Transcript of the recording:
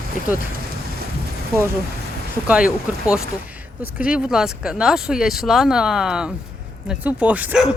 І тут ходжу, шукаю Укрпошту. Скажіть, будь ласка, на що я йшла на цю пошту?